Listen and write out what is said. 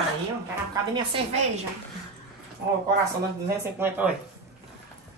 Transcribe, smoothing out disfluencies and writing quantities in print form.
Aí, ó, cadê minha cerveja? Ó, o coração das 250, olha.